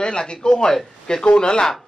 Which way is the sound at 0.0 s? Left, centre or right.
Left.